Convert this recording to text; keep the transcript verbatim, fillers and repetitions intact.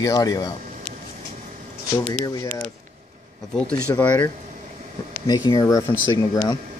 Get audio out. So over here we have a voltage divider making our reference signal ground.